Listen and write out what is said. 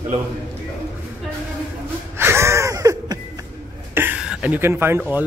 Hello. And you can find all